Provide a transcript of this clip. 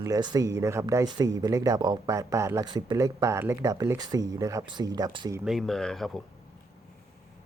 เหลือ 4 นะครับ ได้ 4 เป็นเลขดับออก 8 8 หลัก 10 เป็นเลข 8 เลขดับเป็นเลข 4 นะครับ 4 ดับ 4 ไม่มาครับผม